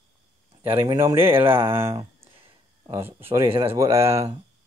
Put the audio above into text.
Cara minum dia ialah, sorry, saya nak sebut.